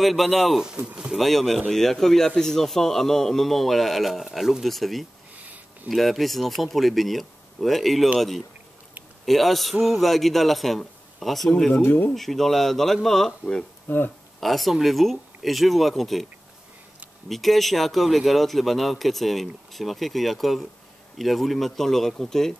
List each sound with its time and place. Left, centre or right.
0.0 s speech: centre
0.6 s speech: centre
1.1 s speech: centre
9.2 s speech: centre
11.7 s speech: left
12.1 s speech: centre
13.8 s speech: left
14.4 s speech: centre
17.3 s speech: centre